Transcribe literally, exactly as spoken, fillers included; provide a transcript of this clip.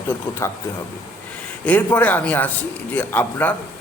সতর্ক থাকতে হবে। এরপরে আমি আসি যে আপনার।